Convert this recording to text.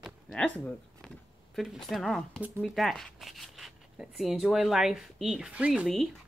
That's a book. 50% off. Who can beat that? Let's see. Enjoy life, eat freely.